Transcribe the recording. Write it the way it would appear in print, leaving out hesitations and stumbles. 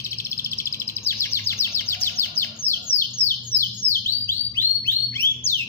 (no speech)